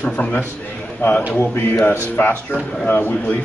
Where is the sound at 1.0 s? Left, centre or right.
Left.